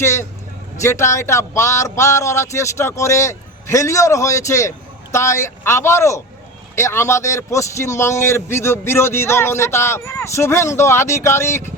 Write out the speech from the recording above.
যেটা এটা বারবার ওরা চেষ্টা করে ফেলিওর হয়েছে, তাই আবারও আমাদের পশ্চিমবঙ্গের বিরোধী দলনেতা শুভেন্দু আধিকারিক।